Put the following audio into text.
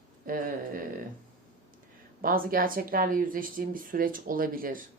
Bazı gerçeklerle yüzleştiğim bir süreç olabilir.